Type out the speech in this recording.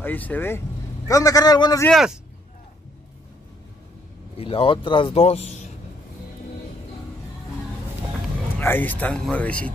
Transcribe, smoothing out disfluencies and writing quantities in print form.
Ahí se ve. ¿Qué onda, carnal? Buenos días. Y las otras dos. Ahí están nuevecitas.